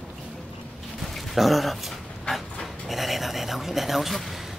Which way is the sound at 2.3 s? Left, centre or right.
Centre.